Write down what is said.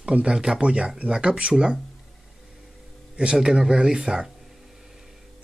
Contra el que apoya la cápsula es el que nos realiza.